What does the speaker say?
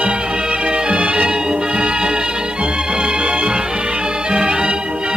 (no speech)